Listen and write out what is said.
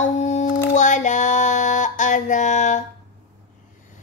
ولا أذى.